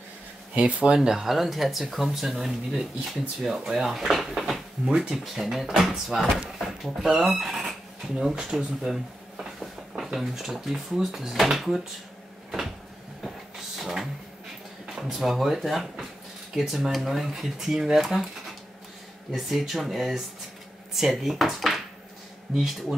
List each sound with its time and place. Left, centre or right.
0.6 s speech: right
0.9 s speech: centre
13.7 s vehicle: centre
15.0 s speech: centre
19.3 s speech: centre